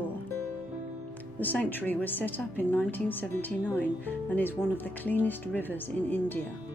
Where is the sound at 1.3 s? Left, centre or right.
Left.